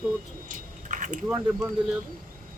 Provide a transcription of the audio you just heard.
ఎటువంటి ఇబ్బంది లేదు.